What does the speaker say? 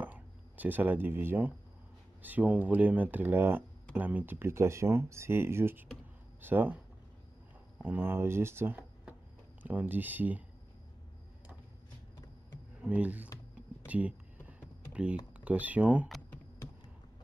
C'est ça la division. Si on voulait mettre là la multiplication, c'est juste ça. On enregistre, on dit ici multiplication.